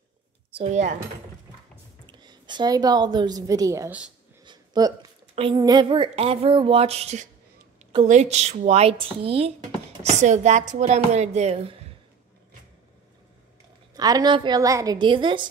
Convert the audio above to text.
So yeah. Sorry about all those videos. But I never ever watched Glitch YT, so that's what I'm gonna do. I don't know if you're allowed to do this.